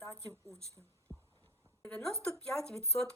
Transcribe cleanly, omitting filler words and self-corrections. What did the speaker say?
Результатів учнів. 95%